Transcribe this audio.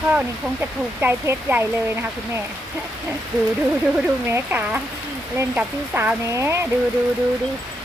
พ่อนี่คงจะถูกใจเพชรใหญ่เลยนะคะ คุณแม่ ดูดูดูดูแม่ขาเล่นกับพี่สาวเน่ดูดูดูดู